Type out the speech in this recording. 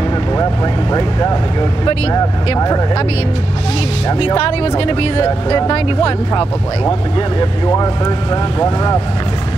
But I mean, he thought he was going to be at 91 probably. Once again, if you are first round runner-up.